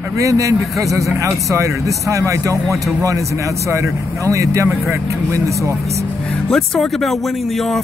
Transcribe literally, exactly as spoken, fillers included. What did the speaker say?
I ran then because I was an outsider. This time I don't want to run as an outsider, and only a Democrat can win this office. Let's talk about winning the office.